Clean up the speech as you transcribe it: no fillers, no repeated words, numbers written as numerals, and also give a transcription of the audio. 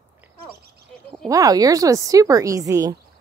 Wow, yours was super easy.